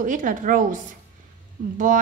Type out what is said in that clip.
Số ít là rose. Boy.